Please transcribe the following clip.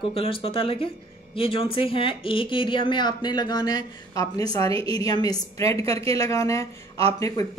आपको कलर्स पता लगे? ये जो से हैं एक एरिया में आपने लगाना है, आपने सारे एरिया में स्प्रेड करके लगाना है, आपने कोई।